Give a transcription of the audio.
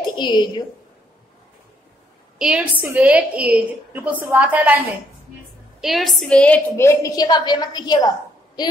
Is, its weight is, बिल्कुल शुरुआत है लाइन में, its weight, wait लिखिएगा, वे मत लिखिएगा।